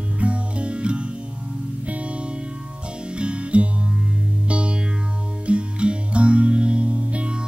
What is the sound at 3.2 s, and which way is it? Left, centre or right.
Music, right.